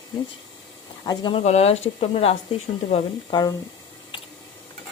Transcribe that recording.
ঠিক আছে? আজকে আমার গলার আওয়াজটা একটু আপনারা আসতেই শুনতে পাবেন, কারণ।